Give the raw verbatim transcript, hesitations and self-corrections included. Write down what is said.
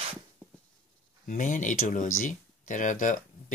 Main etiology, there are the